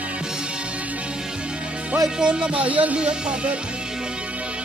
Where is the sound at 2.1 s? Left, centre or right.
Right.